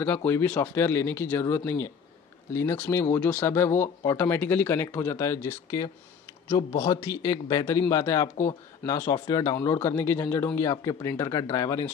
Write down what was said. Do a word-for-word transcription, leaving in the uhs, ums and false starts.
का कोई भी सॉफ्टवेयर लेने की ज़रूरत नहीं है। लिनक्स में वो जो सब है वो ऑटोमेटिकली कनेक्ट हो जाता है, जिसके जो बहुत ही एक बेहतरीन बात है। आपको ना सॉफ्टवेयर डाउनलोड करने की झंझट होगी, आपके प्रिंटर का ड्राइवर।